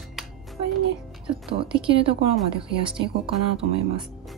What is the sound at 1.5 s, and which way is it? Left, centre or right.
Speech, right.